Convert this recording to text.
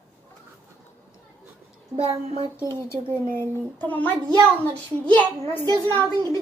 Ben makyajı çok önemli. Tamam, hadi ye onları şimdi ye. Nasıl? Gözünü aldığın gibi.